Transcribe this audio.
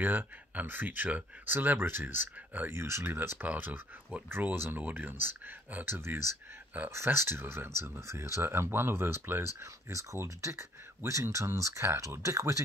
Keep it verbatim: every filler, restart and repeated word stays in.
Year and feature celebrities. Uh, usually that's part of what draws an audience uh, to these uh, festive events in the theatre. And one of those plays is called Dick Whittington's Cat, or Dick Whittington's.